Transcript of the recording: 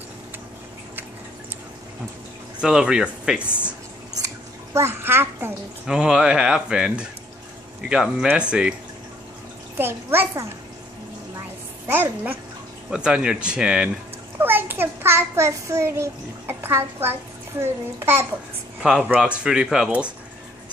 It's all over your face. What happened? What happened? You got messy. They wasn't my son. What's on your chin? Like the Pop Rocks Fruity and Pop Rocks Fruity Pebbles. Pop Rocks Fruity Pebbles.